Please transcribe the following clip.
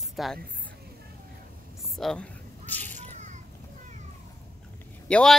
Substance. So you want